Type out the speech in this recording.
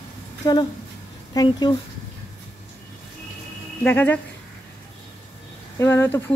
চলো, thank you. দেখা যাক, এবার হয়তো ফুল।